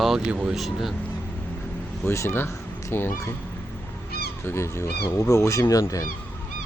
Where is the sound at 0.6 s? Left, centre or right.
Centre.